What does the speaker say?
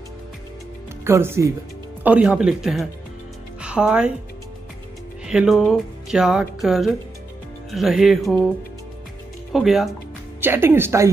Cursive, और यहाँ पे लिखते हैं हाय हेलो क्या कर रहे हो। हो गया चैटिंग स्टाइल।